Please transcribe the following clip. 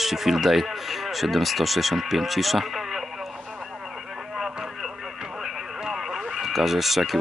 Field Day 7165 cisza. Pokażę jeszcze, jaki